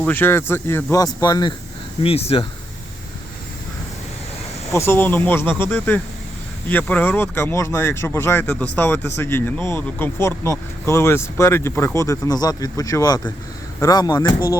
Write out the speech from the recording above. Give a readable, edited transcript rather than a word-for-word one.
Получається, і два спальних місця. По салону можна ходити, є перегородка, можна, якщо бажаєте, доставити сидіння. Ну, комфортно, коли ви спереді переходите назад відпочивати. Рама не поломана.